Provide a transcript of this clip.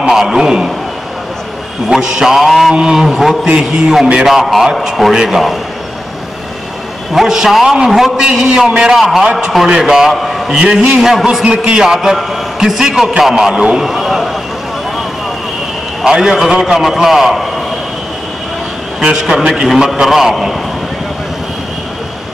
मालूम, वो शाम होते ही वो मेरा हाथ छोड़ेगा, वो शाम होते ही वो मेरा हाथ छोड़ेगा, यही है हुस्न की आदत, किसी को क्या मालूम। आइए गजल का मतला पेश करने की हिम्मत कर रहा हूं।